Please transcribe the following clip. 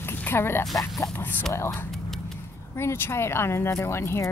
Cover that back up with soil. We're going to try it on another one here.